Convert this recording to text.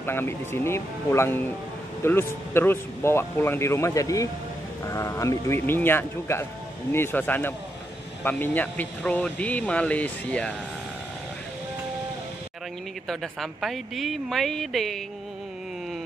Ambil di sini, pulang terus bawa pulang di rumah, jadi ambil duit minyak juga. Ini suasana pam minyak Petro di Malaysia. Sekarang ini kita udah sampai di Mydin.